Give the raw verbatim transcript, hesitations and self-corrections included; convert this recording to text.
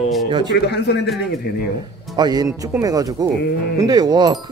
야, 그래도 한 손 핸들링이 되네요. 아, 얘는 조금 해가지고. 음. 근데 와.